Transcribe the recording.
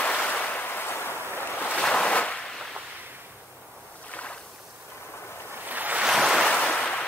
(no speech)